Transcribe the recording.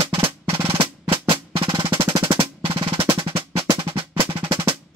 (no speech)